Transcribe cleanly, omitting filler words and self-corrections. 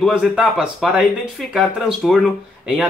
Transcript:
Duas etapas para identificar transtorno em